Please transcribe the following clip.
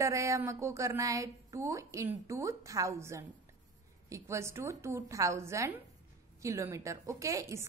है, हमको करना है 2 into 1000 equals to 2000 kilometre. Okay, इस।